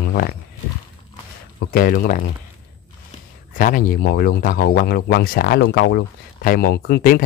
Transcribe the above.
Các bạn. Ok luôn các bạn. Khá là nhiều mồi luôn, ta hồ quăng luôn, quăng xả luôn câu luôn. Thay mồi cứ tiến.